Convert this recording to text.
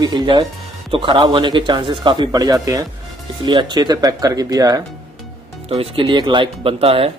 भी हिल जाए तो ख़राब होने के चांसेस काफ़ी बढ़ जाते हैं, इसलिए अच्छे से पैक करके दिया है। तो इसके लिए एक लाइक बनता है।